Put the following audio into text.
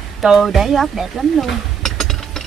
Trời, để vô ốc đẹp lắm luôn.